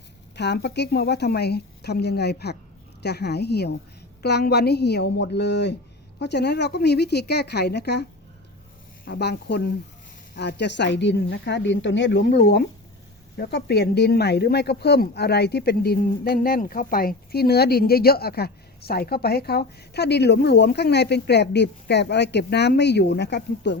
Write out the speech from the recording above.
ถามป้ากิ๊กมาว่าทำไมทำยังไงผักจะหายเหี่ยว กลางวันนี้เหี่ยวหมดเลย เพราะฉะนั้นเราก็มีวิธีแก้ไขนะคะ บางคน อาจจะใส่ดินนะคะ ดินตรงนี้หลวมๆ แล้วก็เปลี่ยนดินใหม่หรือไม่ก็เพิ่มอะไรที่เป็นดินแน่น ๆ เข้าไปที่เนื้อดินเยอะๆอะค่ะ ใส่เข้าไปให้เขาถ้าดินหลวมๆข้างในเป็นแกลบดิบแกลบอะไรเก็บน้ำไม่อยู่นะคะเป็นเปลือก